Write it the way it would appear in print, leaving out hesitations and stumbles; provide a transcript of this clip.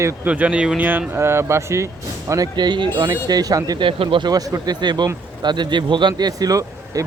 উত্তরজানি union বাসী অনেকটাই শান্তিতে এখন বসবাস করতেছে এবং তাদের যে ভোগান্তি ছিল এই।